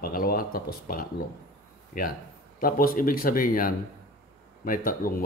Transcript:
Pangalawa, tapos pangatlo. Yan. Tapos, ibig sabihin yan, may tatlong